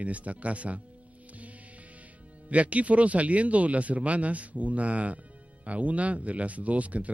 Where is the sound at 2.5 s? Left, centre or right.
Right.